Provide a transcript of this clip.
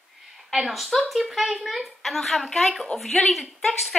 En dan stopt hij op een gegeven moment en dan gaan we kijken of jullie de tekst